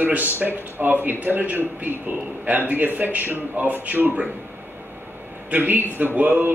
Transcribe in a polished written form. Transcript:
The respect of intelligent people and the affection of children, to leave the world.